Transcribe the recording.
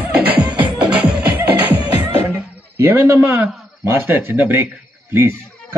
ఏమైందమ్మా? మాస్టర్ చిన్న break please.